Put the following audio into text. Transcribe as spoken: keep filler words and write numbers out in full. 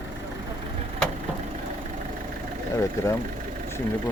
Evet İrem, şimdi bu.